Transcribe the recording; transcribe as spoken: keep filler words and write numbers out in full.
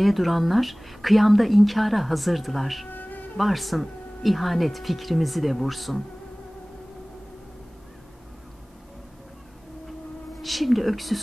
Duranlar kıyamda inkara hazırdılar. Varsın ihanet fikrimizi de vursun. Şimdi öksüz.